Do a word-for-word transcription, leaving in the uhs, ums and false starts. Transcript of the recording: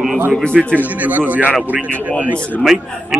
Mun zo visiting, mun zo ziyara gurin 'yan uwan musulmai.